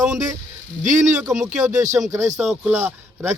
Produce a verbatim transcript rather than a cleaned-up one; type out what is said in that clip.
ఉంది. దీని యొక్క ముఖ్య ఉద్దేశం క్రైస్తవ హక్కుల.